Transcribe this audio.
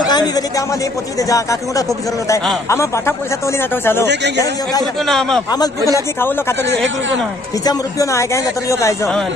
काय बी वेली ते आम्हाला पोचवी दे जा काकी मोठा खूप जरूरत आहे. आम्हाला पाठा पैसा तोली नाटो चालू. आम्हाला भूक लागी खाऊलो खातली. 1 रुपयो ना. खिचाम रुपयो ना आहे काय तर यो काय.